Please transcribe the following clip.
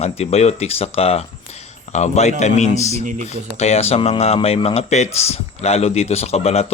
Antibiotics saka vitamins. Kaya sa mga may mga pets, lalo dito sa Cabanatuan,